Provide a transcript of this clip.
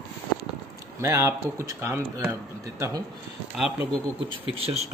मैं आपको कुछ काम देता हूँ, आप लोगों को कुछ पिक्चर्स।